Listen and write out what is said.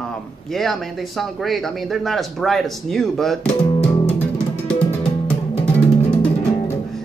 Yeah, man, they sound great. I mean, they're not as bright as new, but.